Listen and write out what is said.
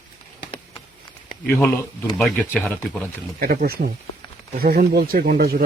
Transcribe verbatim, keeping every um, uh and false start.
এ হলো দুর্ভাগ্যের চেহারা ত্রিপুরা রাজ্যের মধ্যে। একটা প্রশ্ন, প্রশাসন বলছে গন্ডাছড়া।